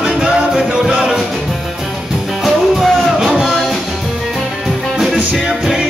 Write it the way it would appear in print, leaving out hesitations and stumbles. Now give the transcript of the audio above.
In love with your daughter. Oh, oh, the one with the champagne.